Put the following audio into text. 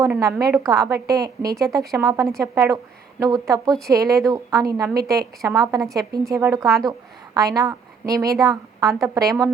అని నమ్మాడు కాబట్టే నీ చేత క్షమాపణ చెప్పాడు. నువ్వు తప్పు చేయలేదు అని నమ్మితే క్షమాపణ చెప్పించేవాడు కాదు. అయినా నీ మీద అంత ప్రేమ.